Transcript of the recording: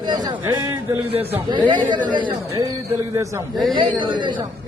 Jai Telugu Desam, Jai Telugu Desam.